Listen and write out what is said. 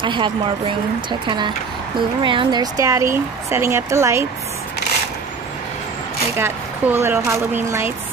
I have more room to kind of move around. There's Daddy setting up the lights. They got cool little Halloween lights.